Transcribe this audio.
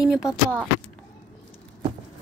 Mio papà.